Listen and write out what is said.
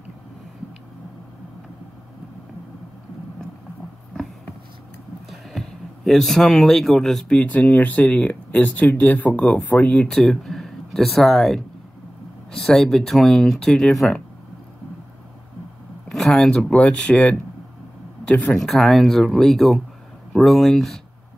If some legal disputes in your city is too difficult for you to decide, say between two different kinds of bloodshed, different kinds of legal rulings,